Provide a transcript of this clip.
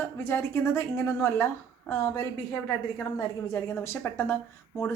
വിചാരിക്കുന്നത് ഇങ്ങനൊന്നുമല്ല, well behaved ആയിട്ടിരിക്കണം എന്നായിരിക്കും വിചാരിക്കുന്നത്. പക്ഷേ പെട്ടെന്ന് മൂഡ്.